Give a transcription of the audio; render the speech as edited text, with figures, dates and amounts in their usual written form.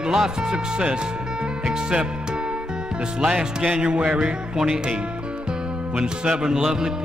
Lots of success, except this last January 28th, when seven lovely